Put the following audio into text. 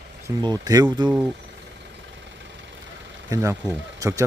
지금 뭐 대우도 괜찮고 적자.